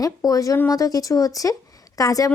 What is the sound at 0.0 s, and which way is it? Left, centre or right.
Speech, left.